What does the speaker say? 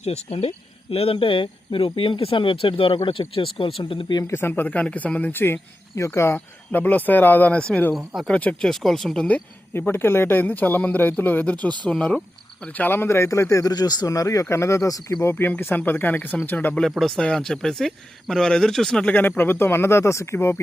చేసుకోండి. లేదంటే మీరు పిఎం కిసాన్ వెబ్సైట్ ద్వారా కూడా చెక్ చేసుకోవాల్సి ఉంటుంది. పిఎం కిసాన్ పథకానికి సంబంధించి ఈ యొక్క డబ్బులు వస్తాయా రాదా అనేసి మీరు అక్కడ చెక్ చేసుకోవాల్సి ఉంటుంది. ఇప్పటికే లేట్ అయింది, చాలామంది రైతులు ఎదురు చూస్తున్నారు. మరి చాలామంది రైతులు అయితే ఎదురు చూస్తున్నారు ఈ యొక్క అన్నదాత సుఖీభవ పిఎం కిసాన్ పథకానికి సంబంధించిన డబ్బులు ఎప్పుడు వస్తాయా అని చెప్పేసి. మరి వారు ఎదురు చూసినట్లుగానే ప్రభుత్వం అన్నదాత సుఖీభవ.